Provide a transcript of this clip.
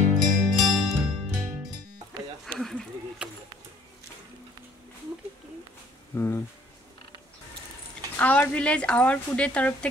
Our village our ফুডের তরফ থেকে।